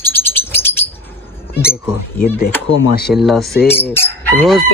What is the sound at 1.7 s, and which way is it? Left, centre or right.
Speech, left.